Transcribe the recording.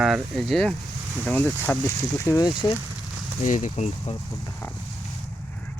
আর এই যে এটার মধ্যে 26টি কুশি রয়েছে। এই দেখুন ভরপুর ধান।